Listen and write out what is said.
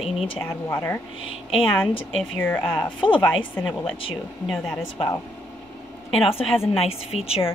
You need to add water, and if you're full of ice, then it will let you know that as well. It also has a nice feature.